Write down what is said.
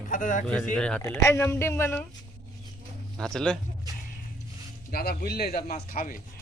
দুই হাতে ধরে হাতে লে। এই নাম ডিম বানাও। হাতে লে। দাদা বুঝলে মাছ খাবে।